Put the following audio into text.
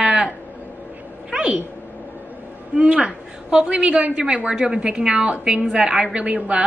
Hi. Mwah. Hopefully me going through my wardrobe and picking out things that I really love.